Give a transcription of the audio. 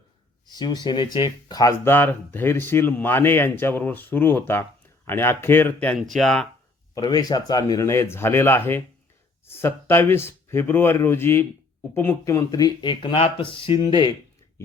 शिवसेनेचे खासदार धैर्यशील माने यांच्याबरोबर सुरू होता आणि अखेर त्यांच्या प्रवेशाचा निर्णय झालेला आहे. 27 फेब्रुवारी रोजी उपमुख्यमंत्री एकनाथ शिंदे.